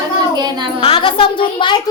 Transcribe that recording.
घे ना. अगं समजून माहित.